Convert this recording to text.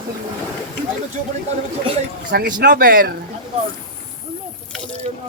Isang snowbear.